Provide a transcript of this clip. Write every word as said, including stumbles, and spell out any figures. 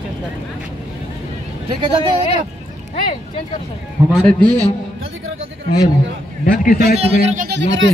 ठीक है, जल्दी चेंज करो सर। हमारे जी और मंच की साइड में लाते।